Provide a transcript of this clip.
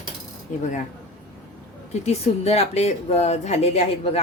हे बघा किती सुंदर आपले झालेले आहेत बघा.